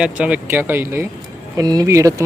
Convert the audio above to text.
അച്ഛൻ വെക്കുക കയ്യിൽ. പൊന്നു വീടെത്തും.